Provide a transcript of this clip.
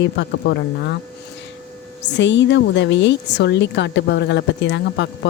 பார்க்க போகிறோன்னா, செய்த உதவியை சொல்லி காட்டுபவர்களை பற்றி தாங்க பார்க்க போகிறோம்.